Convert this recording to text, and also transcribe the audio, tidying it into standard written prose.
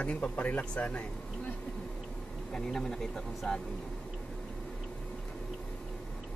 Saging pamparelax sana eh. Kanina may nakita kong saging eh.